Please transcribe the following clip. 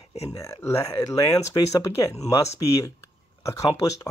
And it lands face up again. Must be accomplished.